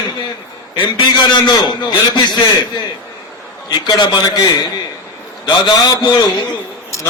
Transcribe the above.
ఎంపీగా నన్ను గెలిపిస్తే ఇక్కడ మనకి దాదాపు.